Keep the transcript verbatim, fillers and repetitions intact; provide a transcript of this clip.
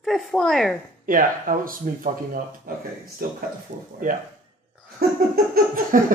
Fifth wire. Yeah, that was me fucking up. Okay, still cut the fourth wire. Yeah.